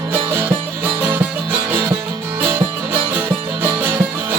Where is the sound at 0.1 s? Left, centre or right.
Right.